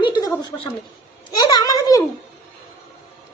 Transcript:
একটু দেখাবো সবার সামনে। এটা আমার হাতে লেবু।